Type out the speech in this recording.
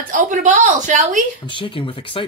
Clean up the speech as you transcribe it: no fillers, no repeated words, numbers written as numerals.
Let's open a ball, shall we? I'm shaking with excitement.